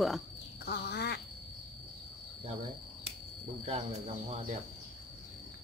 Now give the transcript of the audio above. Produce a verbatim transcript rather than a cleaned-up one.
Có ạ. Đẹp đấy. Bông trang là dòng hoa đẹp.